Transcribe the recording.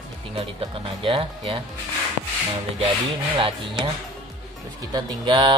Tinggal ditekan aja ya. Nah, udah jadi ini lacinya. Terus kita tinggal